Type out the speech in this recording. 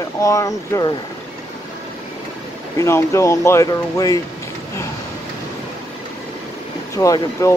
Arms are, you know, I'm doing lighter weight. Try to build.